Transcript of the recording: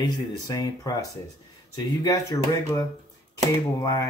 Basically the same process. So you got your regular cable line.